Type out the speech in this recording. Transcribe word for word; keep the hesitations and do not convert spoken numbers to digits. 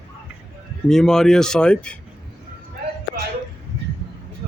Mimariye sahip.